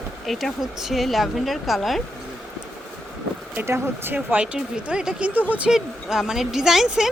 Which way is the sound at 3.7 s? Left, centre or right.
Right.